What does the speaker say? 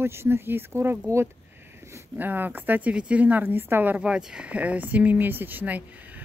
Ей скоро год. Кстати, ветеринар не стала рвать 7-месячной.